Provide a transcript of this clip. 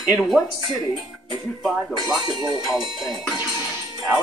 In what city would you find the Rock and Roll Hall of Fame?